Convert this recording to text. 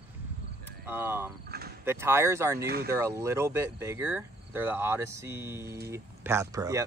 The tires are new. They're a little bit bigger. They're the Odyssey Path Pro. Yep.